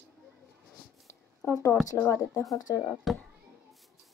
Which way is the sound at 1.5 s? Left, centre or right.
Left.